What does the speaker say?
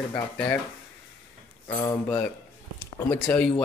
About that. But I'm gonna tell you what.